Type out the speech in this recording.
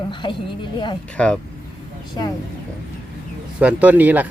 มาอย่างนี้เรื่อย ครับ ๆใช่ ส่วนต้นนี้ล่ะ